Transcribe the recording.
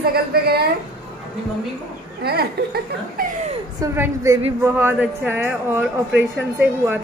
शकल पे गया है अपनी मम्मी को। So friends, baby बहुत अच्छा है और ऑपरेशन से हुआ।